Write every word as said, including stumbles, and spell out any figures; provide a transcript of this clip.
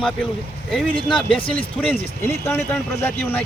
આપેલું છે. એવી રીતના બેસિલિસ થુરેન્સિસ, એની ત્રણે ત્રણ પ્રજાતિઓ નાખી.